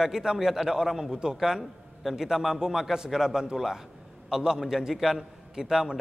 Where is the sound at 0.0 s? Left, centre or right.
Centre.